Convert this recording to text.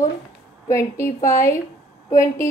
25, 20.